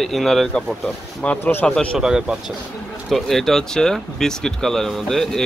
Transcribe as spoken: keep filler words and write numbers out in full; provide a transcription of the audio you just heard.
ইনারের কাপড়টা মাত্র সাতাশশো টাকায় পাচ্ছেন। তো এটা হচ্ছে বিস্কিট কালারের মধ্যে।